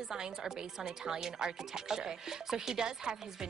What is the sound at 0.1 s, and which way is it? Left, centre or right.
Speech, centre.